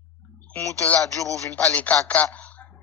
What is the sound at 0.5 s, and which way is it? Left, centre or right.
Speech, left.